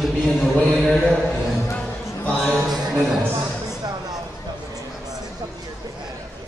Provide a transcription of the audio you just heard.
To be in the weigh-in area in 5 minutes.